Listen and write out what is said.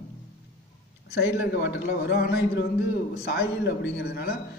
சைடில் இருக்க வாட்டர்லாம் வரும். ஆனால் இதில் வந்து சாயில் அப்படிங்கிறதுனால.